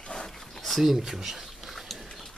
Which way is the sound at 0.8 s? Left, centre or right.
Centre.